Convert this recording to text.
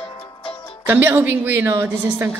Cambiamo pinguino, ti sei stancato.